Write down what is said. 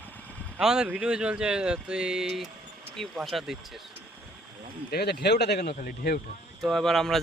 আমাদের ভিডিও চলছে, তুই কি ভাষা দিচ্ছিস? দেখেছে ঢেউটা, দেখে না খালি ঢেউটা। তো এবার আমরা।